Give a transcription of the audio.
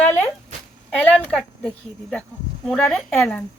মোডালের Alan কাট দেখিয়ে দিই, দেখো মোডালের অ্যালান।